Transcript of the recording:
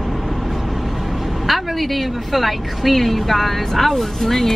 I really didn't even feel like cleaning, you guys. I was laying.